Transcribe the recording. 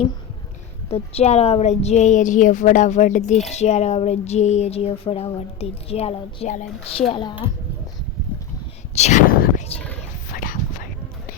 તો ચાલો આપણે જઈએ છીએ ફટાફટથી. ચાલો આપણે જઈએ છીએ ફટાફટથી. ચાલો ચાલો ચાલો ચાલો, આપણે જઈએ ફટાફટ.